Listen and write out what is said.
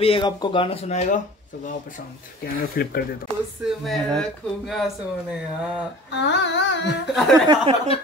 अभी एक आपको गाना सुनाएगा, तो गाओ प्रशांत, कैमरा फ्लिप कर देता हूँ। उसमें रखूंगा सोने।